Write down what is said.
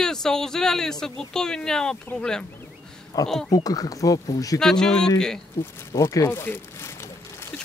Са озряли и са готови, няма проблем. Ако пука, какво? Положително или? Значи, Окей. Окей. Окей.